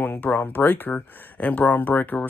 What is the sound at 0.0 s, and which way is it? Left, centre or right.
Speech, left.